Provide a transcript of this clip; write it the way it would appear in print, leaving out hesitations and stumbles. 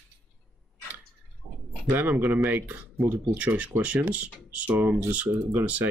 Then I'm going to make multiple choice questions. So I'm just going to say